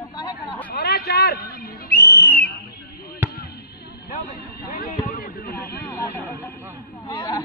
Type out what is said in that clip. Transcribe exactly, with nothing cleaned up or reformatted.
बारह चार।